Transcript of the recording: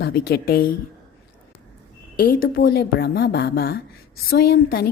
ഭവിക്കട്ടെ. ഏതുപോലെ ബ്രഹ്മബാബ സ്വയം.